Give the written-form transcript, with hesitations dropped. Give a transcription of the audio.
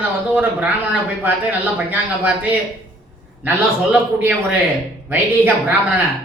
வந்து ஒரு பிராமணனை போய் பார்த்து நல்லா பஞ்சாங்கம் பார்த்து நல்லா சொல்லக்கூடிய ஒரு வைதீக பிராமணனை.